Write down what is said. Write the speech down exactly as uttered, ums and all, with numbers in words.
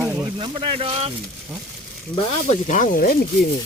กินน้ำไม่ได้ดอก บ้าไปสิทางเลยเมื่อกี้นี่